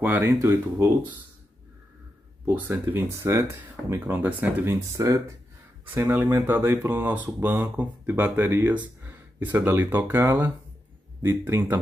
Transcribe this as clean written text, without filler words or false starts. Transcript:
48 volts por 127, o micro-ondas é 127, sendo alimentado aí pelo nosso banco de baterias. Isso é da Liitokala, de 30